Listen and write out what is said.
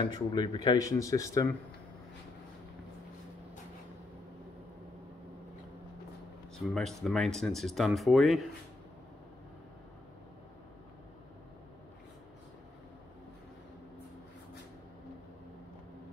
Central lubrication system. So most of the maintenance is done for you.